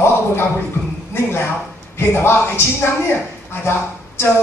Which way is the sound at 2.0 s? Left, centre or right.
Left.